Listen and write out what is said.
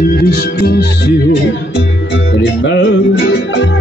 Despacio, primero.